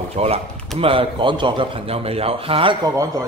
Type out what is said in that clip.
咗啦。咁啊，講座嘅朋友未有，下一個講座。